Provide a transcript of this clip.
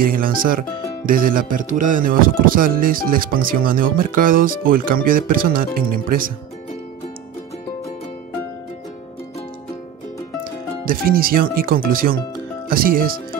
Quieren lanzar, desde la apertura de nuevas sucursales, la expansión a nuevos mercados o el cambio de personal en la empresa. Definición y conclusión. Así es.